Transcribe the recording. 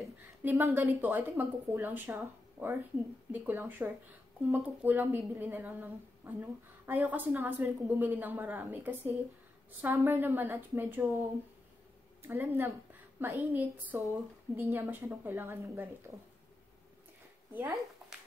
Limang ganito, I think magkukulang siya. Or hindi ko lang sure. Kung magkukulang, bibili na lang ng ano. Ayaw kasi ng husband ko bumili ng marami. Kasi summer naman at medyo, alam na, mainit. So, hindi niya masyadong kailangan yung ganito. Yan.